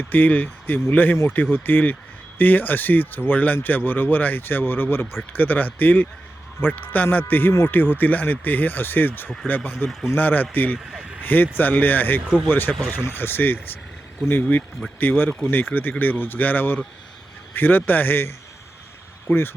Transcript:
येतील, ती मुलंही मोठी होतील, ती अशीच वडिलांच्या बरोबर, आईच्या बरोबर भटकत राहतील. भटकताना तेही मोठी होतील आणि तेही असेच झोपड्या बांधून पुन्हा राहतील. हे चालले आहे खूप वर्षापासून असेच. कुणी वीट भट्टीवर, कुणी इकडे तिकडे रोजगारावर फिरत आहे, कुणी.